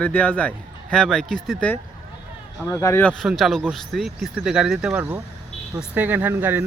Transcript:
দেওয়া যায়? হ্যাঁ ভাই, কিস্তিতে আমরা গাড়ির অপশন চালু করছি, কিস্তিতে গাড়ি দিতে পারবো। তো সেকেন্ড হ্যান্ড গাড়ি।